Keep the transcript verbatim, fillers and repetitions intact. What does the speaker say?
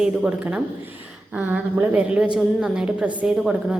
ചെയ്ത് കൊടുക്കണം. നമ്മൾ വിരൽ വെച്ചൊന്ന് നന്നായിട്ട് പ്രസ് ചെയ്ത് കൊടുക്കണം.